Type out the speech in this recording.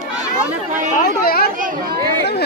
Out यार।